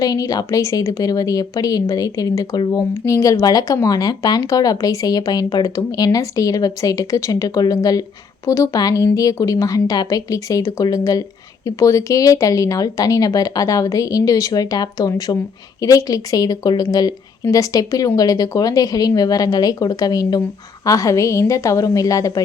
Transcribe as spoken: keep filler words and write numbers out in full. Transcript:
ஆன்லைனில் அப்ளை செய்து பெறுவது எப்படி என்பதை தெரிந்து கொள்வோம். நீங்கள் வழக்கமான pan card apply செய்ய பயன்படுத்தும் என்எஸ்டிஎல் வெப்சைட்டுக்கு சென்று கொள்ளுங்கள். புது பேன் இந்திய குடிமகன் டேப்பை கிளிக் செய்து கொள்ளுங்கள். இப்போது கீழே தள்ளினால் தனிநபர், அதாவது இண்டிவிஜுவல் டேப் தோன்றும். இதை கிளிக் செய்து கொள்ளுங்கள். இந்த ஸ்டெப்பில் உங்களது குழந்தைகளின் விவரங்களை கொடுக்க வேண்டும். ஆகவே எந்த தவறும் இல்லாதபடி.